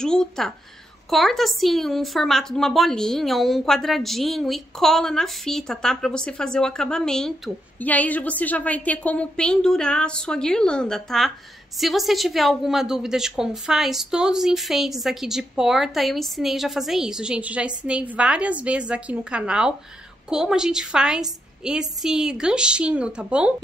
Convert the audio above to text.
Juta, corta assim um formato de uma bolinha ou um quadradinho e cola na fita, tá? Pra você fazer o acabamento. E aí você já vai ter como pendurar a sua guirlanda, tá? Se você tiver alguma dúvida de como faz, todos os enfeites aqui de porta eu ensinei já a fazer isso, gente. Já ensinei várias vezes aqui no canal como a gente faz esse ganchinho, tá bom?